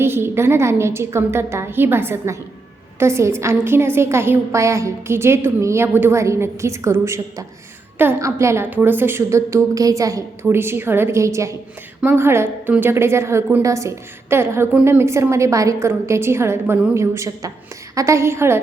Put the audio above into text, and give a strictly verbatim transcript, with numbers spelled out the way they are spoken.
कधीही धनधान्याची कमतरता ही भासत नाही. तसेच आणखीन असे काही उपाय आहे की जे तुम्ही या बुधवारी नक्कीच करू शकता. तर आपल्याला थोडंसं शुद्ध तूप घ्यायचं आहे, थोडीशी हळद घ्यायची आहे. मग हळद तुमच्याकडे जर हळकुंड असेल तर हळकुंड मिक्सरमध्ये बारीक करून त्याची हळद बनवून घेऊ शकता. आता ही हळद.